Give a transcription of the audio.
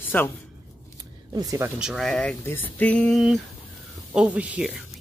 So let me see if I can drag this thing over here.